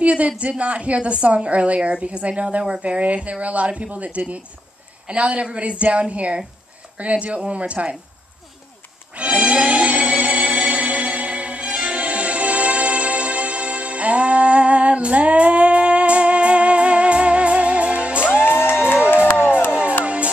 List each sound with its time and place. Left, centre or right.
0.0 s a sound: right
0.4 s a woman's voice: right
9.1 s music: right
19.3 s music: left
19.7 s music: right